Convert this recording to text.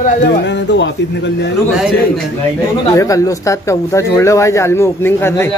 देखना नहीं तो वापिस निकल जाएगा। ये कल्लू उस्ताद कबूतर छोड़ ले भाई, जाल में ओपनिंग कर दे।